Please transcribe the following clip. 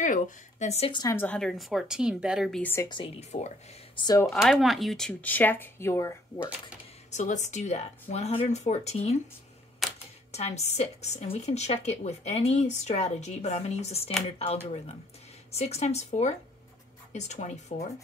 Then 6 times 114 better be 684. So I want you to check your work. So let's do that. 114 times 6, and we can check it with any strategy, but I'm going to use a standard algorithm. 6 times 4 is 24.